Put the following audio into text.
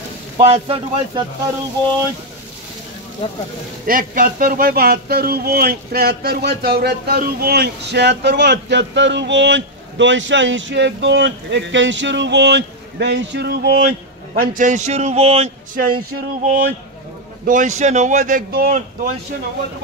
65 रुपये, 70 रुपये, 71 रुपये, 72 रुपये, 73 रुपये, 74 रुपये, 76 रुपये, 78 रुपये, 280 एक दोन, 81 रुपये, 82 रुपये, 85 रुपये, 86 रुपये, 290 एक दोन, 290 रुपये.